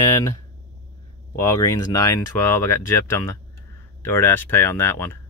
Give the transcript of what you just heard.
Walgreens 9.12. I got gypped on the DoorDash pay on that one.